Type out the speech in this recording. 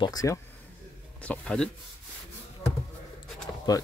Box here. It's not padded, but